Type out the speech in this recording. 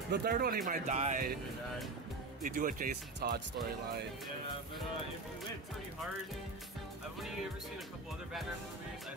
The third one, he might die. They do a Jason Todd storyline. Yeah, but it went pretty hard. I've only ever seen a couple other Batman movies. I